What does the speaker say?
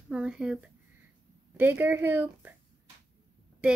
Smaller hoop, bigger hoop,